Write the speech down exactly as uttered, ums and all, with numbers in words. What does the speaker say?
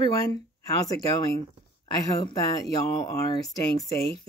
Everyone, how's it going? I hope that y'all are staying safe.